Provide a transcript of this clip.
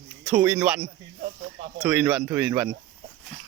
Two in one, two in one, two in one.